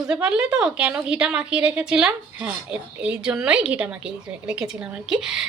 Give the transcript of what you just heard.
বুঝতে পারলে তো কেন ঘিটা মাখিয়ে রেখেছিলাম? হ্যাঁ, এই জন্যই ঘিটা মাখিয়ে রেখেছিলাম আর কি।